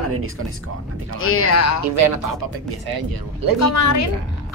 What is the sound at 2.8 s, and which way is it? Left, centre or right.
Speech, right.